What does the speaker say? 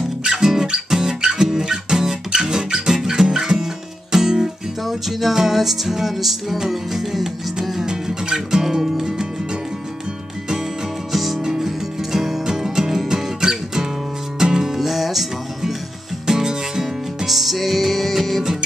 Don't you know it's time to slow things down all over the world? Slow it down, make it last longer. Save.